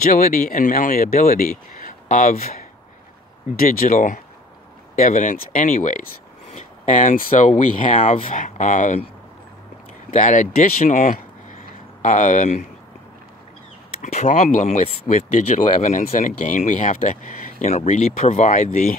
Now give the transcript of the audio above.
Agility and malleability of digital evidence anyways. And so we have that additional problem with digital evidence. And again, we have to, you know, really provide the